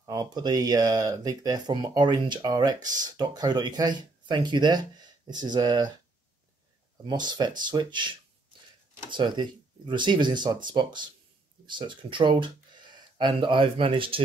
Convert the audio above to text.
I'll put the link there from orangerx.co.uk. Thank you there. This is a MOSFET switch. So the receiver's inside this box, so it's controlled, and I've managed